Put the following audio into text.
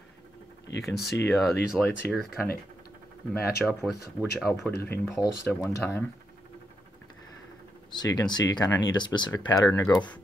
You can see these lights here kind of match up with which output is being pulsed at one time. So you can see you kind of need a specific pattern to go